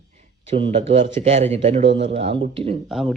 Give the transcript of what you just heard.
ചുണ്ടൊക്കെ വരച്ച് കരഞ്ഞിട്ട് എന്നോട് വന്നു, ആൺകുട്ടീന്.